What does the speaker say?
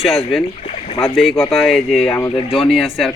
আসবেন। বাদ এই কথা, এই যে আমাদের জনি আছে আর।